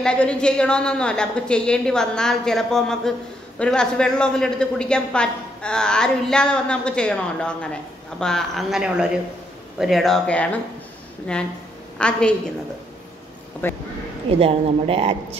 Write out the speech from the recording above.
എല്ലാ ജോലിയും ചെയ്യണമെന്നൊന്നുമല്ല, നമുക്ക് ചെയ്യേണ്ടി വന്നാൽ ചിലപ്പോൾ നമുക്ക് ഒരു ഗ്ലാസ് വെള്ളമെങ്കിലും എടുത്ത് കുടിക്കാൻ ആരും ഇല്ലാതെ വന്നാൽ നമുക്ക് ചെയ്യണമല്ലോ അങ്ങനെ. അപ്പോൾ അങ്ങനെയുള്ളൊരു ഒരിടമൊക്കെയാണ് ഞാൻ ആഗ്രഹിക്കുന്നത്. അപ്പോൾ ഇതാണ് നമ്മുടെ.